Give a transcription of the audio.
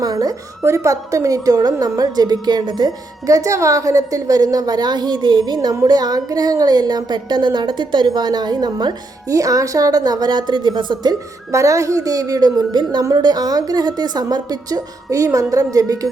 ആണ് ഒരു 10 മിനിറ്റോളം നമ്മൾ ജപിക്കേണ്ടത്. ഗജവാഹനത്തിൽ വരുന്ന വരാഹി ദേവി നമ്മുടെ ആഗ്രഹങ്ങളെയെല്ലാം പെട്ടെന്ന് നടത്തിത്തരുവാനായി നമ്മൾ ഈ ആഷാഢ നവരാത്രി ദിവസത്തിൽ വരാഹി ദേവിയുടെ മുൻപിൽ നമ്മളുടെ ആഗ്രഹത്തെ സമർപ്പിച്ച് ഈ മന്ത്രം ജപിക്കുക.